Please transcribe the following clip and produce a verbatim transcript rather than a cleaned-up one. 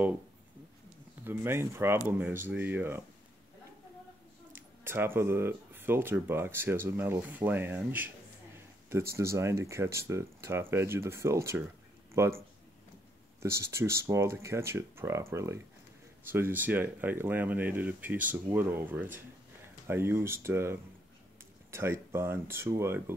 The main problem is the uh, top of the filter box has a metal flange that's designed to catch the top edge of the filter, but this is too small to catch it properly. So as you see, I, I laminated a piece of wood over it. I used uh, Titebond two, I believe.